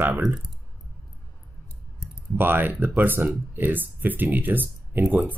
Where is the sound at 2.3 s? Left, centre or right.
Right.